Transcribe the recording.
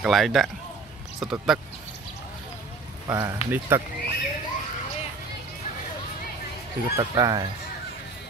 កន្លែងដាក់សុទ្ធតែទឹកបាទនេះទឹកនេះក៏ទឹកដែរ។